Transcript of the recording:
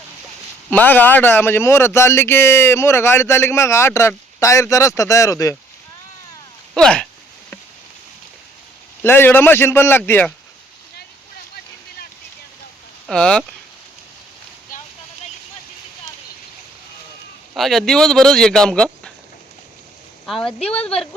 माग आठ म्हणजे मोर चालली की, मोर गाडी चालली की माग 18 टायरचा रस्ता तयार होतोय. वा, लय इकडं मशीन पण लागते. हा हा का, दिवसभरच हे काम का? अहो, दिवसभर.